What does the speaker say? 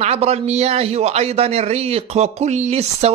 عبر المياه وأيضا الريق وكل السوائل.